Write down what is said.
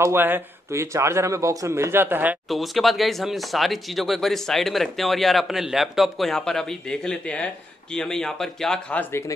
हुआ है। तो ये चार्जर हमें बॉक्स में मिल जाता है। तो उसके बाद गाइस हम इन सारी चीजों को एक बार इस साइड में रखते हैं और यार अपने लैपटॉप को यहाँ पर अभी देख लेते हैं कि हमें यहाँ पर क्या खास देखने।